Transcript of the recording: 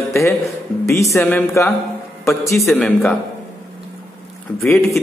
सकते हैं 20 mm का, 25 mm का। वेट।